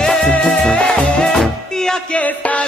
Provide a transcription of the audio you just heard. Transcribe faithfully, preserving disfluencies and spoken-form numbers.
Y aquí está.